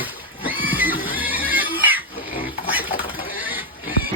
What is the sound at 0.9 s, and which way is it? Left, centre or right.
Neigh, left.